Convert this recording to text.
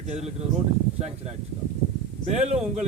எதிரில் இருக்கிற road sanction ஆயிடுச்சுங்க. மேலும் உங்களுக்கு.